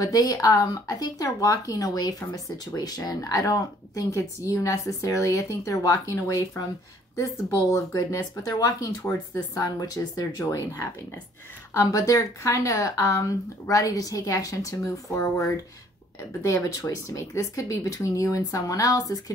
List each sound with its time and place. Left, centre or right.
0.0 s speech: left
7.7 s speech: left
13.7 s speech: left